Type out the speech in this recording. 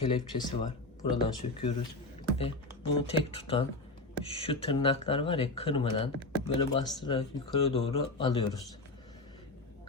Kelepçesi var. Buradan söküyoruz ve bunu tek tutan şu tırnaklar var ya, kırmadan böyle bastırarak yukarı doğru alıyoruz.